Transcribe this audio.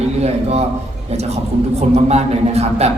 เรื่อยๆ ก็อยากจะขอบคุณทุกคนมากๆเลยนะครับแบบ